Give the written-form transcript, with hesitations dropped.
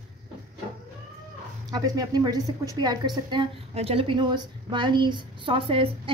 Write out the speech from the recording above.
आप इसमें अपनी मर्ज़ी से कुछ भी ऐड कर सकते हैं, जलपीनोज, मायोनीज, सॉसेस।